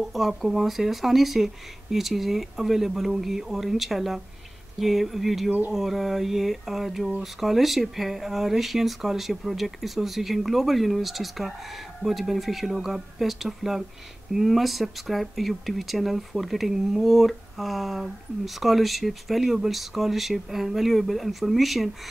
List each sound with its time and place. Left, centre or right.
0.1 s speech: centre